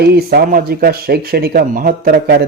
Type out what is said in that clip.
ಈ ಸಾಮಾಜಿಕ ಶೈಕ್ಷಣಿಕ ಮಹತ್ತರ ಕಾರ್ಯದ.